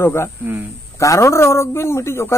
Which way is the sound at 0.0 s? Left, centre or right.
Left.